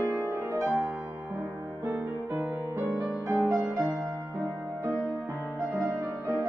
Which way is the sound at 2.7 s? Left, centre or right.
Right.